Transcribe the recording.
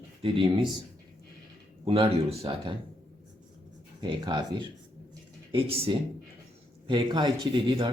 Dediğimiz bunu arıyoruz zaten. PK1 eksi PK2 dediği de.